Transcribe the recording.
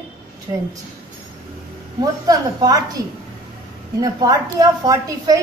20. மொத்தம் அந்த பார்ட்டி, இந்த party of 45.